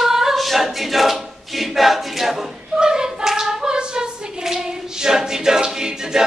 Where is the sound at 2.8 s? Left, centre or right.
Centre.